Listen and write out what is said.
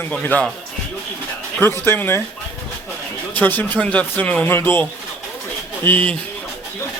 겁니다. 그렇기 때문에 저 심천잡스는 오늘도 이